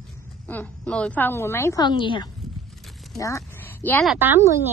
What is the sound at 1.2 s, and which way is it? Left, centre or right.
Speech, left.